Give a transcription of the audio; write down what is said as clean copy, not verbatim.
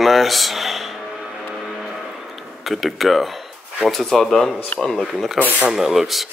Nice. Good to go. Once it's all done, it's fun looking. Look how fun that looks.